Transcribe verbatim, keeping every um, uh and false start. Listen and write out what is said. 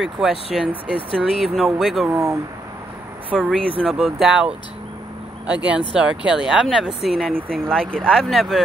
Questions is to leave no wiggle room for reasonable doubt against R. Kelly. I've never seen anything like it. I've never.